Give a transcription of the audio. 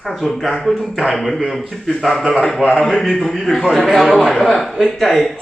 ค่าส่วนกลางก็ต้องจ่ายเหมือนเดิมคิดเป็นตามตารางวาไม่มีตรงนี้เป็นข้อ จะไปเอาประวัติว่าแบบเอ้ยจ่าย